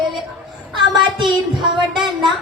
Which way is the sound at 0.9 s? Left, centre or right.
Right.